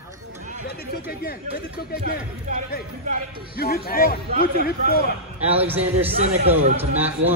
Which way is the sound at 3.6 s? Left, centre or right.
Left.